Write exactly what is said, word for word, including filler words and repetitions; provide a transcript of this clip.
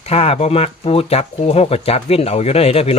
ถ้าบ่มักปูจับคู่เฮาก็จับวิ่นเอาอยู่ได้เด้อพี่